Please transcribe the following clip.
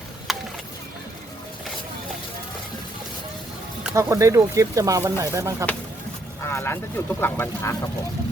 ถ้าคนได้ดูคลิปจะมาวันไหนได้บ้างครับ ร้านจะอยู่ทุกหลังวันพระครับผม